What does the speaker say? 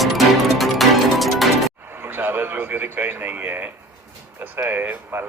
नाराज वगैरे काही नाही आहे. कसं आहे, मला.